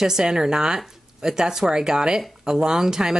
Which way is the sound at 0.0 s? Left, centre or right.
Centre.